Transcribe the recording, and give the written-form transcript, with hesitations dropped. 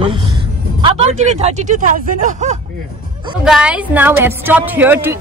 About to be 32,000. So guys, now we have stopped here to